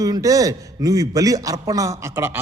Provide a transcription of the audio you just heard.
ఉంటే నువ్వు ఈ బలి అర్పణ అక్కడ.